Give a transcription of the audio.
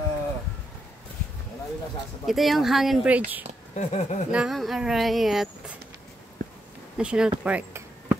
Ito yung hanging bridge ng Arayat National Park.